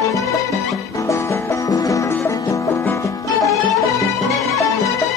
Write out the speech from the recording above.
(no speech)